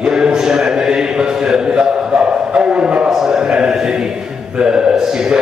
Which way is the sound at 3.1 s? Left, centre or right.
Centre.